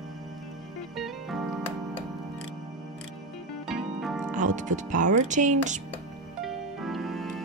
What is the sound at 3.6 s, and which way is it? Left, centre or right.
Music, centre.